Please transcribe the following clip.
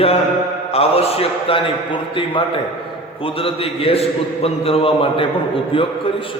આવશ્યકતાની પૂર્તિ માટે કુદરતી ગેસ ઉત્પન્ન કરવા માટે પણ ઉપયોગ કરી શકાય.